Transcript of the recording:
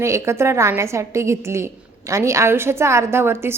एकत्र राहण्यासाठी घेतली आणि आयुष्याचा अर्धावरती.